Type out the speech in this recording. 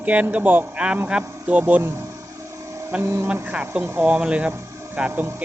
แกนกระบอกอาร์มครับ ตัวบน มันขาดตรงคอมันเลยครับ ขาดตรงแก